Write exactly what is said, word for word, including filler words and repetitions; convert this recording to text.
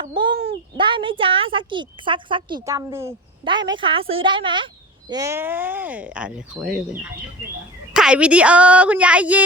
ผักบุ้งได้ไหมจ๊ะสักกี่สักสักกี่กรัมดี ได้ไหมคะ ซื้อได้ไหมเย้ อ่ะเดี๋ยวคุย ถ่ายวิดีโอคุณยายยี